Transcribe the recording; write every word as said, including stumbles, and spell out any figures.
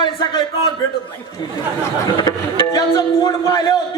सकाळी कवाच भेटत नाही. त्याचं तोंड पाहिल्यावर.